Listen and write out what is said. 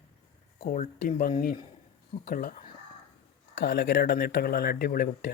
ക്വാളിറ്റിയും ഭംഗിയും ഒക്കെയുള്ള കാലകര ഇടനീട്ടമുള്ള നല്ല അടിപൊളി കുട്ടിയാണ്.